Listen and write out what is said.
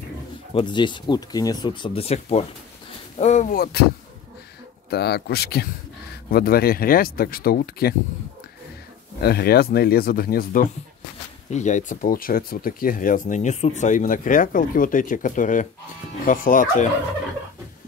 Вот здесь утки несутся до сих пор. Вот. Такушки. Во дворе грязь, так что утки грязные лезут в гнездо. И яйца получаются вот такие грязные. Несутся, а именно крякалки вот эти, которые хохлатые.